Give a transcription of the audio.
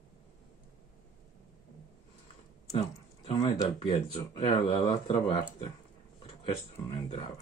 No, non è dal piezo, era dall'altra parte, per questo non entrava.